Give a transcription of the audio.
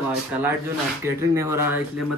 इसका लाइट जो ना स्केटरिंग नहीं हो रहा है, इसलिए मैं।